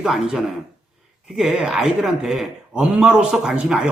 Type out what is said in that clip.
아니잖아요. 그게 아이들한테 엄마로서 관심이 아예.